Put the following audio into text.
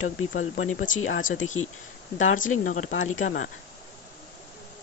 विफल बनेपछि आजदेखि दार्जीलिङ नगरपालिकामा।